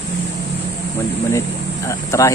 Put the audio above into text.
Menit terakhir.